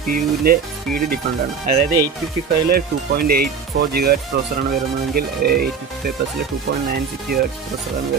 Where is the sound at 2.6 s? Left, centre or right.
Right.